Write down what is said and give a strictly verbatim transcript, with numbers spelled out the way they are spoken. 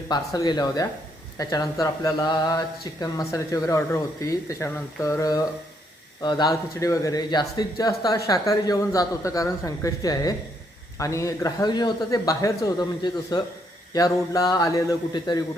Parcel गेल्या होत्या. त्याच्यानंतर आपल्याला चिकन मसाल्याची वगैरे ऑर्डर होती. त्याच्यानंतर अ, दाल खिचडी वगैरे. जास्तीत जास्त आज शाकाहारी जेवण जात होतं, कारण संकष्टी आहे. आणि ग्राहक जे होतं ते बाहेरचं होतं, म्हणजे जसं या रोडला आलेलं कुठेतरी कुठे.